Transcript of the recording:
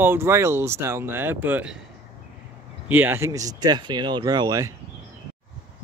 Old rails down there, but yeah, I think this is definitely an old railway.